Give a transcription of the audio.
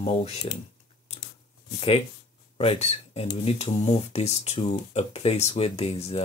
Motion. Okay, right, and we need to move this to a place where there's